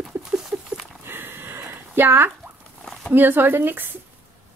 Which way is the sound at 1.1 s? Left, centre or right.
Right.